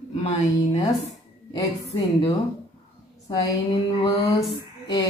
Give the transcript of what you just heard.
Minus x into sine inverse.